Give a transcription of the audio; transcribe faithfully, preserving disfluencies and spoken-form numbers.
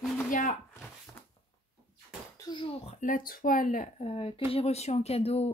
Il y a toujours la toile euh, que j'ai reçue en cadeau.